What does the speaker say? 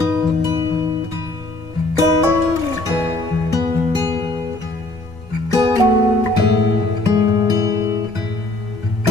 (no speech)